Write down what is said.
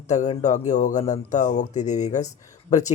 ತಗೊಂಡು ಹಂಗೆ ಹೋಗೋಣ ಅಂತ ಹೋಗ್ತಿದ್ದೀವಿ ಗೈಸ್. ಬರೀ.